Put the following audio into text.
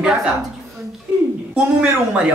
BH. O número 1, Maria.